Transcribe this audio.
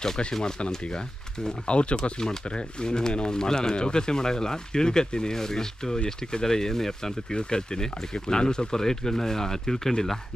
ಚೌಕಾಸಿ ಮಾಡ್ತಾನಂತ ಈಗ ಅವ್ರು ಚೌಕಾಸಿ ಮಾಡ್ತಾರೆ, ಇವನು ಏನೋ ಒಂದು ಮಾಡ್ತಾನೆ. ಚೌಕಾಸಿ ಮಾಡಾಗಲ್ಲ, ತಿಳ್ಕೊತೀನಿ ಅವ್ರು ಎಷ್ಟಕ್ಕಿದ್ದಾರೆ ಏನು ಎತ್ತ ಅಂತ ತಿಳ್ಕೊತೀನಿ. ಅಡಿಕೆ ನಾನು ಸ್ವಲ್ಪ ರೇಟ್ಗಳನ್ನ ತಿಳ್ಕೊಂಡಿಲ್ಲ.